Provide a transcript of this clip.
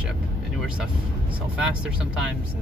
The newer stuff sell faster sometimes.